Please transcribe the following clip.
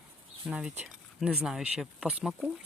Навіть не знаю ще по смаку.